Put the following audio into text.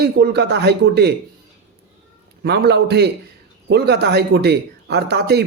কলকাতা হাইকোর্টে মামলা ওঠে, কলকাতা হাইকোর্টে। আর তাতেই।